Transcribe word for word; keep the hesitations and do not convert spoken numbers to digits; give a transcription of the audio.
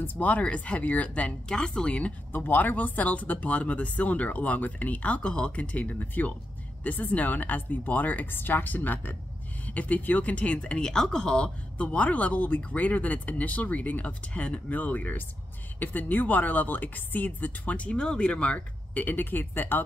Since water is heavier than gasoline, the water will settle to the bottom of the cylinder along with any alcohol contained in the fuel. This is known as the water extraction method. If the fuel contains any alcohol, the water level will be greater than its initial reading of ten milliliters. If the new water level exceeds the twenty milliliter mark, it indicates that alcohol